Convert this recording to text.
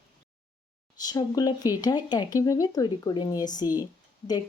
সবগুলো পিঠা একইভাবে তৈরি করে নিয়েছি।